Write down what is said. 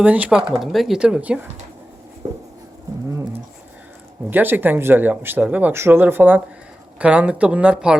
Ben hiç bakmadım be. Getir bakayım. Gerçekten güzel yapmışlar be. Bak şuraları falan karanlıkta bunlar parlıyor.